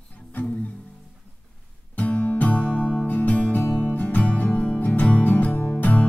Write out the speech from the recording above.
(no speech)